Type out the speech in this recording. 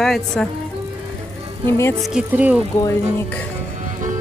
Называется немецкий треугольник.